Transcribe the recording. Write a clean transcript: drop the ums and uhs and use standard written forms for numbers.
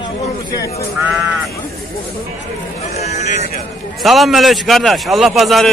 Salam mələk qardaş, Allah bazarı.